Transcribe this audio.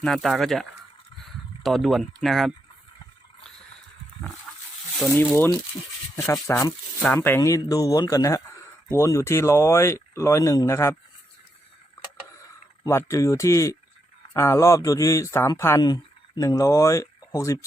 หน้าตาก็จะ ต่อด่วนนะครับ ตัวนี้โวลต์นะครับสามแผงนี้ดูโวลต์ก่อนนะฮะโวลต์อยู่ที่100 101นะครับ วัตต์จะอยู่ที่ รอบอยู่ที่3,160